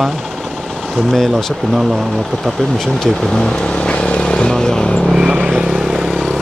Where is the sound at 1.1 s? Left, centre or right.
Centre.